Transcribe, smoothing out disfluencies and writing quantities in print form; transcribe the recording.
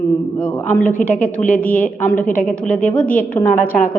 আমলকিটাকে তুলে দেবো, দিয়ে একটু নাড়াচাড়া করে।